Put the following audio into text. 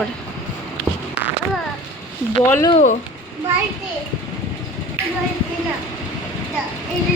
বলো। বাড়িতে। বাড়িতে না।